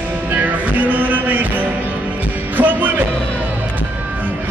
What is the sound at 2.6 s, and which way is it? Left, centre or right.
Music, right.